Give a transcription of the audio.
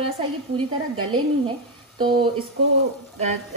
थोड़ा सा ये पूरी तरह गले नहीं है तो इसको।